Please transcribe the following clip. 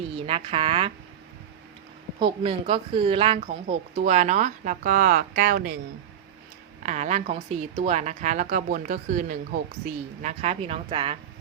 4 นะคะ 61 ก็คือล่างของ 6 ตัวเนาะแล้วก็ 91ล่างของ 4 ตัวนะคะ แล้วก็บนก็คือ 164 นะคะ พี่น้องจ๋า